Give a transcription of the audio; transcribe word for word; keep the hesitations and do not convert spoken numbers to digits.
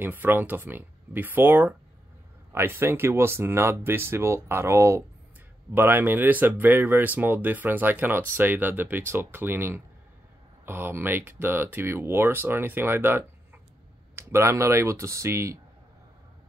In front of me. Before, I think it was not visible at all. But I mean, it is a very, very small difference. I cannot say that the pixel cleaning uh, make the T V worse or anything like that. But I'm not able to see